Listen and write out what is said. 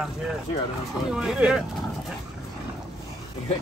Here, I don't know. You want to hear it?